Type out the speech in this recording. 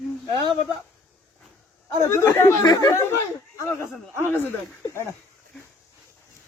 হ্যাঁ বেটা। আরে আমার কাছে দেন, আমার কাছে দেন।